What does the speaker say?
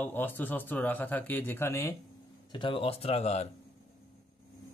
অস্ত্রশস্ত্র রাখা থাকে যেখানে, সেটা হবে অস্ত্রাগার।